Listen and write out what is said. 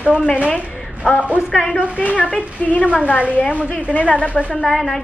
तो मैंने उस काइंड ऑफ के यहाँ पे 3 मंगा लिए हैं, मुझे इतने ज़्यादा पसंद आया ना।